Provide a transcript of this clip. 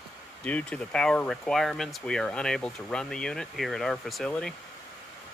Due to the power requirements, we are unable to run the unit here at our facility.